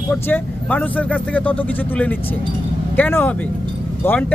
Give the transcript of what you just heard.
করছে, মানুষের কাছ থেকে তত কিছু তুলে নিচ্ছে। কেন হবে? ঘন্টা।